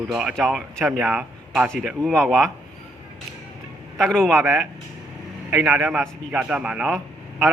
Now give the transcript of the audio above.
သောအကြောင်းအချက်များပါရှိတယ်။ဥပမာကွာတက္ကသိုလ်မှာပဲအိမ်သာထဲမှာစပီကာတပ်မှာနော်။